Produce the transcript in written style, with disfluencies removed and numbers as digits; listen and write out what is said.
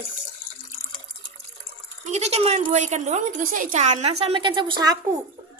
Ini kita cuma dua ikan doang gitu guys ya, cana sama ikan sapu-sapu.